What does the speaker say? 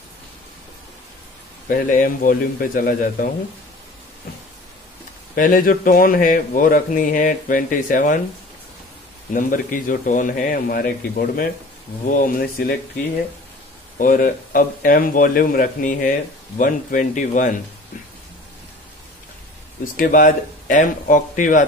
पहले M volume पे चला जाता हूँ। पहले जो टोन है वो रखनी है 27 नंबर की जो टोन है हमारे कीबोर्ड में वो हमने सिलेक्ट की है। और अब एम वॉल्यूम रखनी है 121। उसके बाद एम ऑक्टिव।